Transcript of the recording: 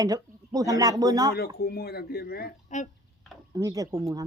ปูธรรมดากระบือเนาะ คู่มือตั้งทีแม่ มีแต่คู่มือ